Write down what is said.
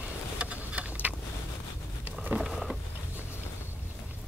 (no speech)